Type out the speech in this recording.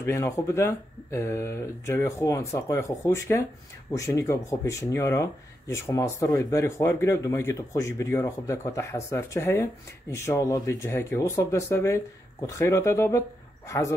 Bêhna xwe bide, cewê xwe wan saqayê xwe xweş ke û şinîka bi xwe pêşinyara yê ji xwe master wê berî xwe wergire û dimayekê tu bi xwe jî biryara xwe bide ka te hez ser çi heye. Înşallah dê cihekê hosa bi dest te bêt ku di xêra te de bit û heza.